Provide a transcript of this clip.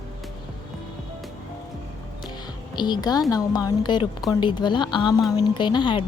ಈಗ ನಾವು ಮಾವಿನಕಾಯಿ ರುಬ್ಕೊಂಡಿದ್ವಲ್ಲ, ಆ ಮಾವಿನಕಾಯಿನ ಆ್ಯಡ್.